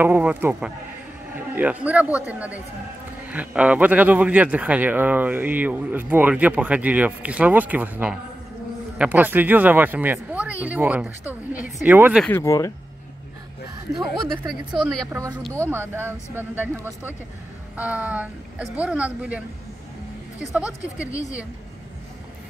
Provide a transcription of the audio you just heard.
Второго топа. Ясно. Мы работаем над этим. В этом году вы где отдыхали? И сборы где проходили? В Кисловодске в основном? Я просто следил за вашими сборы или сборами. Отдых? Что вы имеете? И отдых, и сборы. Ну, отдых традиционно я провожу дома, да, у себя на Дальнем Востоке. А сборы у нас были в Кисловодске, в Киргизии.